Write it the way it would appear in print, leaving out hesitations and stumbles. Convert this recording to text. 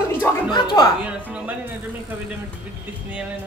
You talking patois? You know, see nobody in Jamaica with them with this name, you know.